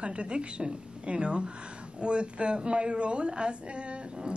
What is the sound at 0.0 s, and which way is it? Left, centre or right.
A woman's voice, right.